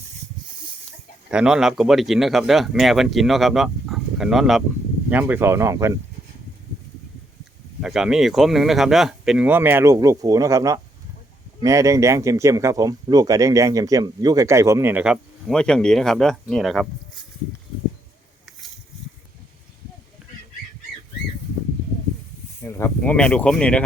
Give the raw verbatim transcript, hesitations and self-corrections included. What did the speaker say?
ถ้านอนหลับก็บ่ได้กินนะครับเด้อแม่เพิ่นกินเนาะครับเนาะคันนอนหลับย้ำไปเฝ้าน้องเพิ่น แล้วก็มีอีกคมหนึ่งนะครับเด้อเป็นงัวแม่ลูกลูกผูเนาะครับเนาะ แม่แดงๆเข้มๆครับผมลูกก็แดงๆเข้มๆอยู่ใกล้ๆผมนี่นะครับงัวเชียงดีนะครับเด้อนี่แหละครับ นี่แหละครับงัวแม่ลูกคมนี่นะครับ